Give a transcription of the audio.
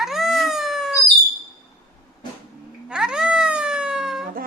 അത്.